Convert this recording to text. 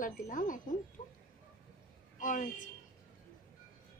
দিলাম, এখন একটু অরেঞ্জ।